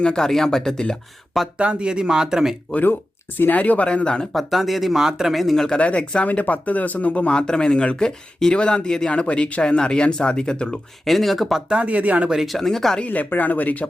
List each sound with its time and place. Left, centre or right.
0.0 s speech: centre
1.5 s speech: right
3.5 s speech: left
4.4 s speech: centre
5.7 s speech: left
7.3 s speech: centre
11.0 s speech: centre
11.7 s speech: right
12.3 s speech: centre
12.5 s speech: centre
13.1 s speech: left